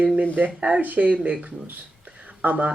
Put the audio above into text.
İlminde her şey meknuz. Ama.